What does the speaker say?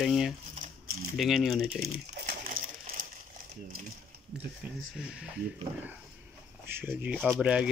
चाहिए, डिंगे नहीं होने चाहिए। अच्छा जी, अब रह गया।